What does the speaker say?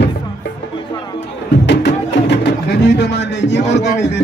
Dañuy demander ñi organiser.